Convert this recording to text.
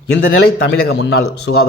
இந்த நிலை தமிழக முன்னாள் சுகாதார